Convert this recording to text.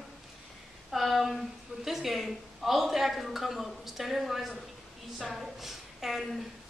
With this game, all of the actors will come up, will stand in lines on each side, and